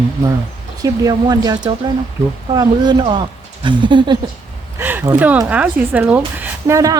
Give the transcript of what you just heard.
มา คลิปเดียวม้วนเดียวจบเลยเนาะ จบ เพราะว่ามื้ออื่นออก เอา พี่น้องเอาสิสรุปแนวทาง